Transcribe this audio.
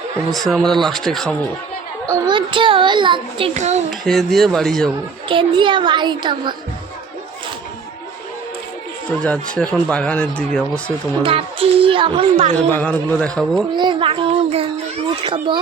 অবশ্যই আমরা লাস্টে খাবো। অবশ্যই লাস্টে খাবো। খেয়ে দিয়ে বাড়ি যাব। কে দিয়ে বাড়ি যাবো। তো যাচ্ছে এখন বাগানের দিকে, অবশ্যই তোমাদের যাচ্ছি এখন ফুলের বাগানগুলো দেখাবো। ফুলের বাগান দেখাবো।